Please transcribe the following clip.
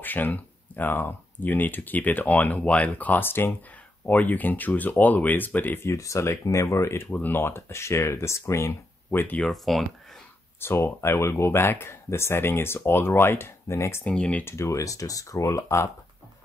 Option. You need to keep it on while casting, or you can choose always, but if you select never, it will not share the screen with your phone. So I will go back. The setting is all right. The next thing you need to do is to scroll up.